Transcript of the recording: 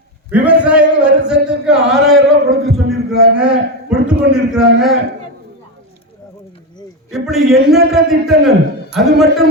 விவசாயிகள் வருஷத்திற்கு 6000 ரூபாய் கொடுக்க சொல்லியிருக்கிறாங்க, கொடுத்து கொண்டிருக்கிறாங்க. இப்படி எண்ணற்ற திட்டங்கள். அது மட்டும்.